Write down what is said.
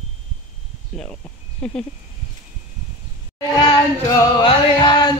No. Alejandro, Alejandro.